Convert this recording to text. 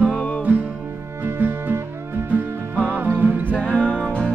On down.